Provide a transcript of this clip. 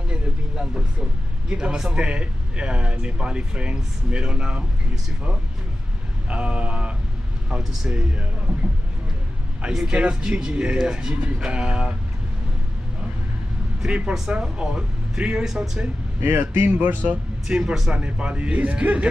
They've been landed, so give them some. Namaste, Nepali friends. मेरो नाम Yusuf हो। How to say? I You can ask Gigi. You can ask Gigi. 3 वर्ष or 3 years, I would say. Yeah, 3 वर्ष। 3 वर्ष Nepali. It's good.